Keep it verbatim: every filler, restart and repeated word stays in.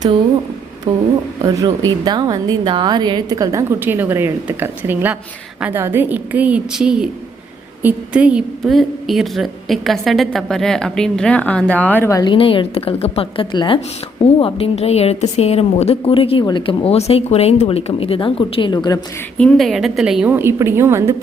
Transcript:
து, பு, ரு. இதுதான் வந்து இந்த ஆறு எழுத்துக்கள் தான் குற்றியலுகர எழுத்துக்கள், சரிங்களா? அதாவது இக்கு, இச்சி, இத்து, இப்பு, இர்ரு, கசட தப்பற அப்படின்ற அந்த ஆறு வல்லின எழுத்துக்களுக்கு பக்கத்தில் ஊ அப்படின்ற எழுத்து சேரும்போது குறுகி ஒலிக்கும், ஓசை குறைந்து ஒலிக்கும். இதுதான் குற்றியலுகரம். இந்த இடத்துலையும் இப்படியும் வந்து.